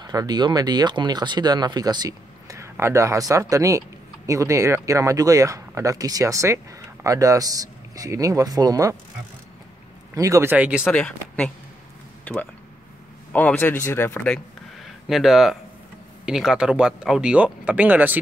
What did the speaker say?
Radio, media, komunikasi, dan navigasi. Ada hazard, dan ini ngikutin irama juga ya. Ada kisi AC, ada ini buat volume. Ini juga bisa register ya. Nih, coba. Oh, nggak bisa di driver deng. Ini ada indikator buat audio, tapi nggak ada CD.